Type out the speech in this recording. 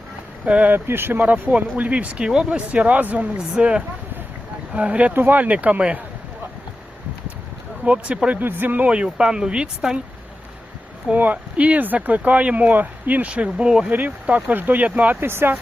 Піший марафон у Львівській області разом з рятувальниками. Хлопці пройдуть зі мною певну відстань. І закликаємо інших блогерів також доєднатися.